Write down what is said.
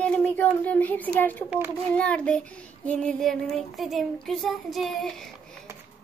Gömdüm. Hepsi gerçek oldu bu günlerde. Yenilerini ekledim güzelce.